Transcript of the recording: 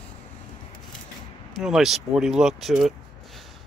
Real nice sporty look to it.